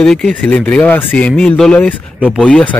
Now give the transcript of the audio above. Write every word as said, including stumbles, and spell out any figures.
De que si le entregaba cien mil dólares lo podía sacar.